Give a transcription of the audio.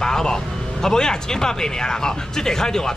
好无？啊，无影，一斤180尔啦吼，这块开著偌。